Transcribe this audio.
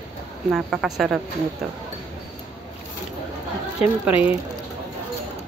Napakasarap nito. At syempre,